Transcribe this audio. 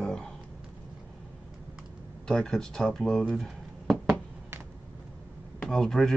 Die cuts top loaded. Miles Bridges.